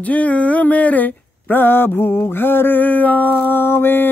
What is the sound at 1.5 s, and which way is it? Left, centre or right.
Mantra, left.